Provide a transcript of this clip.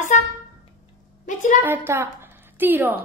Basta. Mettila. Aspetta, tiro.